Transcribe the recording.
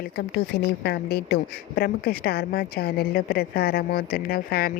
Welcome to Cine Family 2. ప్రముఖ star మా ఛానల్లో ప్రసారమవుతున్న ఫ్యామిలీ.